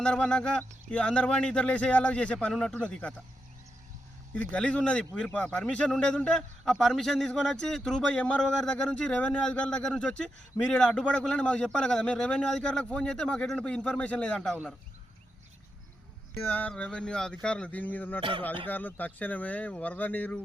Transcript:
అందరు పన్నాక ఈ అందరు వాడిని ఇద్దరు లేసేయాలా చేసే పని ఉన్నట్టున్నది ఈ కథ. ఇది గలీజ్ ఉన్నది. మీరు పర్మిషన్ ఉండేది ఉంటే ఆ పర్మిషన్ తీసుకొని వచ్చి through by MRO గారి దగ్గర నుంచి, రెవెన్యూ అధికారుల దగ్గర నుంచి వచ్చి మీరు ఇక్కడ అడ్డుపడకుండా మాకు చెప్పాలి కదా. మీరు రెవెన్యూ అధికారులకు ఫోన్ చేస్తే మాకు ఎటువంటి ఇన్ఫర్మేషన్ లేదంటా ఉన్నారు. రెవెన్యూ అధికారులు, దీని మీద ఉన్నటువంటి అధికారులు తక్షణమే వరద నీరు.